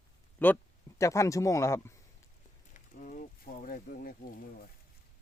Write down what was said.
รถจากพันชั่วโมงแล้วครับ พอได้เบิ่งในคู่มือว่ะ